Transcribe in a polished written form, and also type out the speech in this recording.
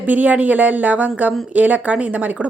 பிரியாணி இலை, லவங்கம், ஏலக்கான்னு இந்த மாதிரி கூட.